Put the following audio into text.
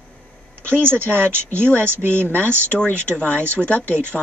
Please attach USB mass storage device with update file.